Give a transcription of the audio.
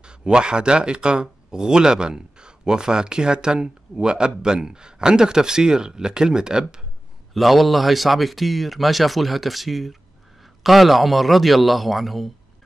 وحدائق غلبا وفاكهة وأبا. عندك تفسير لكلمة أب؟ لا والله، هاي صعبة كتير، ما شافوا لها تفسير. قال عمر رضي الله عنه: